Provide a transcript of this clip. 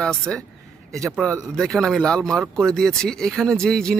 আছে, এই যে আপনারা দেখেন আমি লাল মার্ক করে দিয়েছি। এখানে যেই জিনিস।